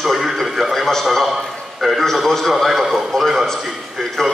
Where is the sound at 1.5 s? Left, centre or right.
Centre.